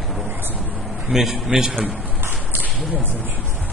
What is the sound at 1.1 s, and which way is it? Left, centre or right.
Speech, centre.